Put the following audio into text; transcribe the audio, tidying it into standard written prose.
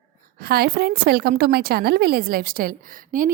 Hi friends, welcome to my channel village lifestyle. నేను